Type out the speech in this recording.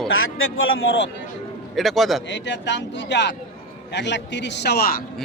ডাক দেখ বলা মরদ। এটা কয় দাঁত? এইটার দাম 2 দাঁত, 1,30,000 চাওয়া।